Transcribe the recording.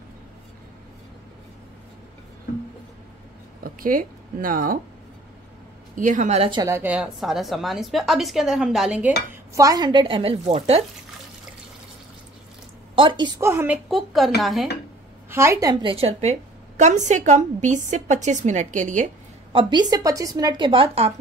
Okay, now ये हमारा चला गया सारा सामान इसमें। अब इसके अंदर हम डालेंगे 500 ml water और इसको हमें कुक करना है हाई टेम्परेचर पे कम से कम 20 से 25 मिनट के लिए। और 20 से 25 मिनट के बाद आप।